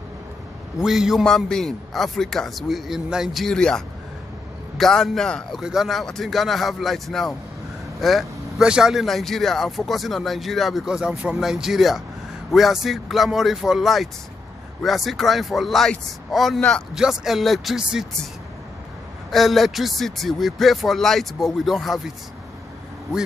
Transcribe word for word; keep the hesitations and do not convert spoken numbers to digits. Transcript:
We human beings, Africans, we in Nigeria, Ghana, okay, Ghana, I think Ghana have light now. Eh? Especially Nigeria. I'm focusing on Nigeria because I'm from Nigeria. We are still clamoring for light. We are still crying for light. On uh, just electricity. Electricity. We pay for light, but we don't have it. We